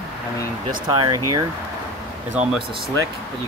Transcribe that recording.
I mean, this tire here is almost a slick, but you